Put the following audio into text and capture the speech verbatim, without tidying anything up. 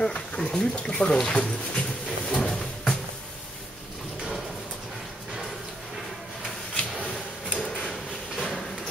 Is niet te geloven dit.